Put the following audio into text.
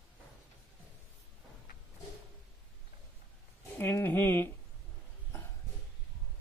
इन्हीं।